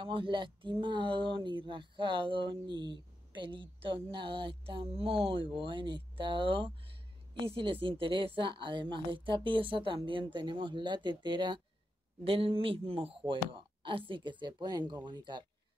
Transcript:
Lastimado, ni rajado, ni pelitos, nada, está en muy buen estado. Y si les interesa, además de esta pieza, también tenemos la tetera del mismo juego. Así que se pueden comunicar.